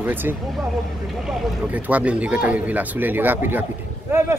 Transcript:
Ouvèti. Ok, 3 blende gentan rive la sou lè li rapid rapid.